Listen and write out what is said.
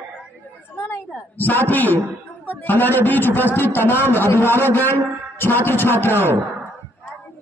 साथ ही हमारे बीच उपस्थित तमाम अभिभावकगण, छात्र छात्राओं।